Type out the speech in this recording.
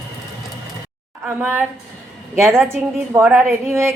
আমার গ্যাদা চিংড়ির বড়া রেডি হয়ে।